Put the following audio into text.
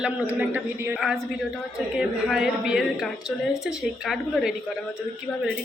নতুন একটা ভিডিও। আজ ভিডিওটা হচ্ছে কি ভাইয়ের বিয়ের কার্ড চলে এসেছে, সেই কার্ডগুলো রেডি করা হচ্ছে। তো কীভাবে রেডি